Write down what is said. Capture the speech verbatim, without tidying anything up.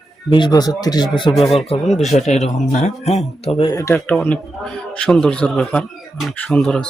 বিশ বছর তিরিশ বছর ব্যবহার করবেন, বিষয়টা এরকম না। হ্যাঁ, তবে এটা একটা অনেক সৌন্দর্যের ব্যাপার, অনেক সুন্দর আছে।